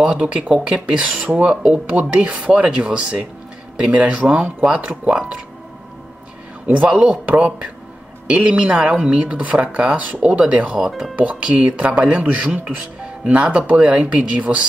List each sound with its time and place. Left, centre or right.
0.0 s speech: centre
6.9 s speech: centre
7.2 s speech: right
10.9 s speech: centre
11.1 s speech: centre